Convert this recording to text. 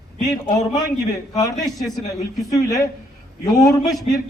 Bir orman gibi kardeşçesine ülküsüyle yoğurmuş bir.